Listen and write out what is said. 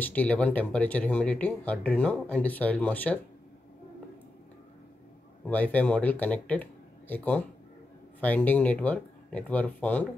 ST11 temperature humidity, Arduino and soil moisture. Wi-Fi model connected, echo, finding network, network found.